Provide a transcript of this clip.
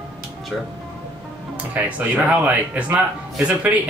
Sure. Okay, so you know how like, it's not, it's a pretty